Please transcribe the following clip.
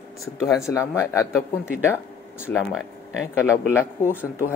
Sentuhan selamat ataupun tidak selamat. Kalau berlaku sentuhan